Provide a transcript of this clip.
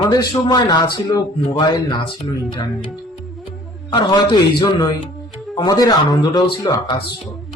আমাদের সময় না ছিল মোবাইল, না ছিল ইন্টারনেট, আর হয়তো এই জন্যই আমাদের আনন্দটাও ছিল আকাশ ছোঁয়া।